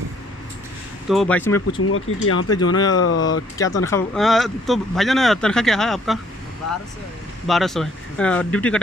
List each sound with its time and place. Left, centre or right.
1.0 s speech: centre
1.8 s speech: left
2.5 s speech: centre
3.0 s speech: left
3.8 s speech: centre
7.4 s speech: centre